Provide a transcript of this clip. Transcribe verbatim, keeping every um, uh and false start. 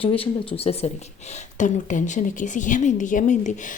సిచ్యువేషన్లో చూసేసరికి తను టెన్షన్ ఎక్కేసి ఏమైంది ఏమైంది?